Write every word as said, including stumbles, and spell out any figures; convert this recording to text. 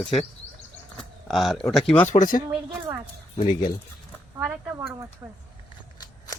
আর ওটা কি মাছ পড়েছে? মৃগেল মাছ। মৃগেল। আবার একটা বড় মাছ পড়েছে।